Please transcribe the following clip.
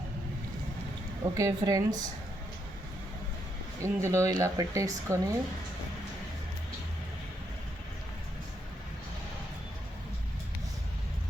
Okay friends, ఇందులో ఇలా పెట్టేసుకొని.